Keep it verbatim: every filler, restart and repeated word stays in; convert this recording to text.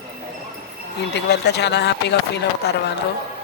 ఇంటికి వెళ్తే చాలా హ్యాపీగా ఫీల్ అవుతారు వాళ్ళు.